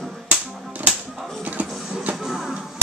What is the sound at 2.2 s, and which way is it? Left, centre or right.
Music, centre.